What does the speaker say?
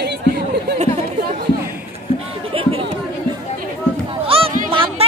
Oh, mati.